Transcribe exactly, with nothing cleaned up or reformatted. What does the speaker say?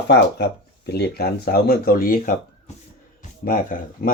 เฝ้าครับ เป็นเลขหลานสาวเมืองเกาหลีครับ มาค่ะมา